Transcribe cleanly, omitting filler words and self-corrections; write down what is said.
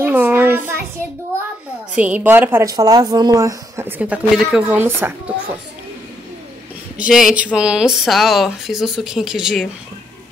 Demais. Sim, e bora parar de falar, vamos lá esquentar a comida que eu vou almoçar. Tô com fome. Gente, vamos almoçar, ó. Fiz um suquinho aqui de